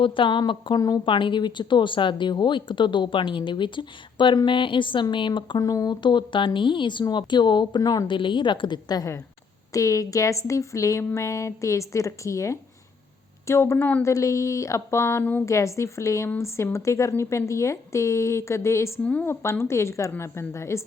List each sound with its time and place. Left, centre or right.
0.0 s speech: left
0.8 s speech: left
1.0 s a woman's voice: left
5.5 s speech: left
6.0 s speech: left
7.1 s a woman's voice: left
7.8 s speech: left
8.0 s speech: left
9.7 s speech: left
15.2 s a woman's voice: left
15.4 s speech: left
19.0 s speech: centre
19.3 s speech: left